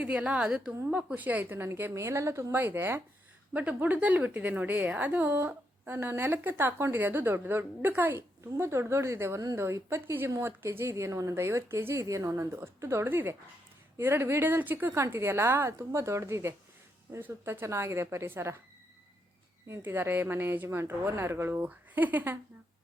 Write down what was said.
ಇದೆಯಲ್ಲ, ಅದು ತುಂಬ ಖುಷಿ ಆಯಿತು ನನಗೆ. ಮೇಲೆಲ್ಲ ತುಂಬ ಇದೆ, ಬಟ್ ಬುಡದಲ್ಲಿ ಬಿಟ್ಟಿದೆ ನೋಡಿ, ಅದು ನೆಲಕ್ಕೆ ತಾಕೊಂಡಿದೆ. ಅದು ದೊಡ್ಡ ದೊಡ್ಡ ಕಾಯಿ, ತುಂಬ ದೊಡ್ಡ ದೊಡ್ಡದಿದೆ. ಒಂದೊಂದು 20 ಕೆಜಿ 30 ಕೆಜಿ ಇದೆಯೇನೋ, ಒಂದೊಂದು 50 ಕೆಜಿ ಇದೆಯೇನೋ ಒಂದೊಂದು, ಅಷ್ಟು ದೊಡ್ಡದಿದೆ. ಇದರಲ್ಲಿ ವೀಡಿಯೋದಲ್ಲಿ ಚಿಕ್ಕ ಕಾಣ್ತಿದೆಯಲ್ಲ, ತುಂಬ ದೊಡ್ಡದಿದೆ. ಸುತ್ತ ಚೆನ್ನಾಗಿದೆ ಪರಿಸರ. ನಿಂತಿದ್ದಾರೆ ಮನೆ ಯಜಮಾನ್ರು, ಓನರ್ಗಳು.